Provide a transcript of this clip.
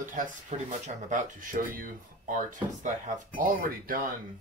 The tests pretty much I'm about to show you are tests that I have already done.